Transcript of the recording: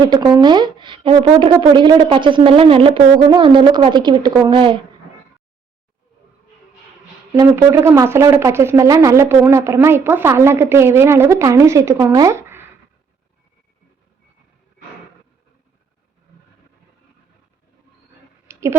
விட்டுக்கோங்க. நம்ம போட்டிருக்க பொடிகளோட பச்சை ஸ்மெல்லாம் நல்லா போகணும், அந்த அளவுக்கு வதக்கி விட்டுக்கோங்க. நம்ம போட்டிருக்க மசாலாவோட பச்சை ஸ்மெல்லாம் நல்லா போன அப்புறமா இப்போ சால்னாக்கு தேவையான அளவு தண்ணி சேர்த்துக்கோங்க. இப்போ